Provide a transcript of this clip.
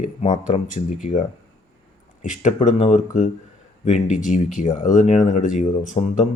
മാത്രം ചിന്തിക്കുക, ഇഷ്ടപ്പെടുന്നവർക്ക് വേണ്ടി ജീവിക്കുക, അത് തന്നെയാണ് നിങ്ങളുടെ ജീവിതം. സ്വന്തം.